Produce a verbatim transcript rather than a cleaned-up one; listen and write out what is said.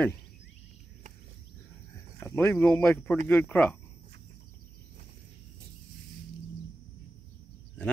I believe we're gonna make a pretty good crop. And